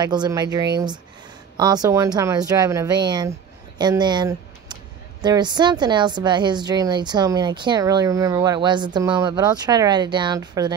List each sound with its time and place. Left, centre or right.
0.0 s a woman's voice: centre